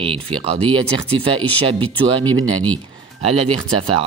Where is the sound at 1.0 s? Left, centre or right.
Centre.